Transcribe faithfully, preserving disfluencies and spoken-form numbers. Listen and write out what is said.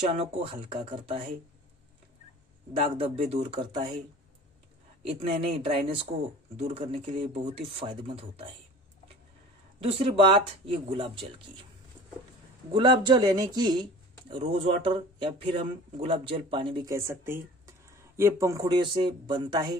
निशानों को हल्का करता है, दाग धब्बे दूर करता है। इतने नहीं, ड्राइनेस को दूर करने के लिए बहुत ही फायदेमंद होता है। दूसरी बात ये गुलाब जल की। गुलाब जल यानी कि रोज वाटर या फिर हम गुलाब जल पानी भी कह सकते हैं। ये पंखुड़ियों से बनता है।